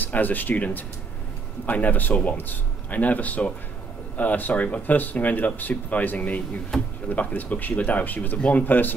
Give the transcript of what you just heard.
As a student, I never saw once. I never saw, sorry, a person who ended up supervising me, on the back of this book, Sheila Dow, she was the one person.